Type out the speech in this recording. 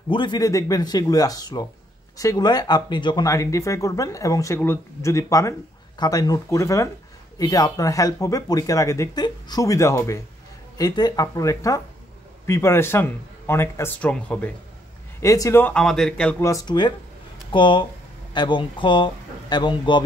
ঘুরে ফিরে দেখবেন সেগুলো আসলো, সেগুলোই আপনি যখন আইডেন্টিফাই করবেন এবং সেগুলো যদি পারেন খাতায় নোট করে ফেলেন, এটা আপনার হেল্প হবে, পরীক্ষার আগে দেখতে সুবিধা হবে। এতে আপনার একটা প্রিপারেশন অনেক স্ট্রং হবে। এই ছিল আমাদের ক্যালকুলাস 2 এর ক এবং খ এবং গ।